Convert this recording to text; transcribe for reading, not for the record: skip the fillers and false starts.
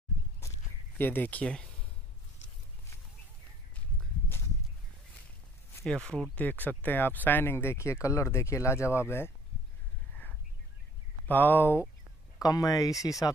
ये देखिए, ये फ्रूट देख सकते हैं आप, शाइनिंग देखिए, कलर देखिए, लाजवाब है। भाव कम है इस हिसाब।